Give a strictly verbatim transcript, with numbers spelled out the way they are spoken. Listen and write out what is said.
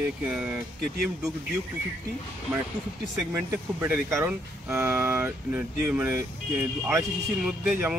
KTM Duke two fifty মানে two fifty সেগমেন্টে খুব বেটারই, কারণ মানে আড়াইশো সিসির মধ্যে যেমন।